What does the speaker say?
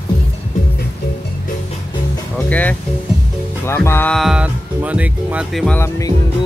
Oke, selamat menikmati malam minggu.